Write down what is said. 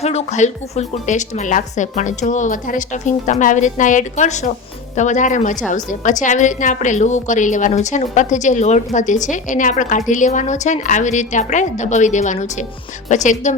થોડુંક હલકું ફૂલકું ટેસ્ટમાં લાગશે, પણ જો વધારે સ્ટફિંગ તમે આવી રીતના એડ કરશો તો વધારે મજા આવશે. પછી આવી રીતના આપણે લુવું કરી લેવાનું છે અને ઉપરથી જે લોટ વધે છે એને આપણે કાઢી લેવાનો છે અને આવી રીતે આપણે દબાવી દેવાનું છે. પછી એકદમ.